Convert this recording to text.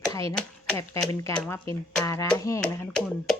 ไทยเนาะแปลเป็นกลางว่าเป็นปลาร้าแห้งนะคะทุกคน